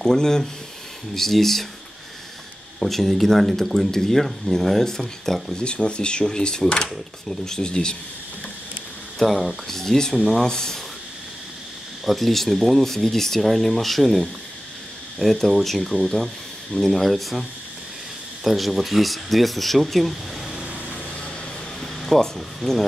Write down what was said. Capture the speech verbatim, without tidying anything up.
Прикольная. Здесь очень оригинальный такой интерьер, мне нравится. Так, вот здесь у нас еще есть выход. Давайте посмотрим, что здесь. Так, здесь у нас отличный бонус в виде стиральной машины. Это очень круто, мне нравится. Также вот есть две сушилки. Классно, мне нравится.